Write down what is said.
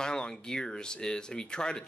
Nylon gears is if you try to